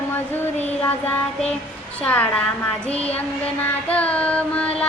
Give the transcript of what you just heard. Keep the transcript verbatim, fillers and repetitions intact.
मजुरीला जाते. शाळा माझी अंगणात, मला.